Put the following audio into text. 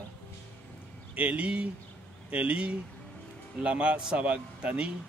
Elí, Elí, lama sabactani.